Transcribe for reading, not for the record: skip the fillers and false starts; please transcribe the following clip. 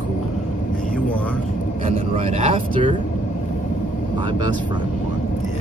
Cool. And you won. And then right after, my best friend won.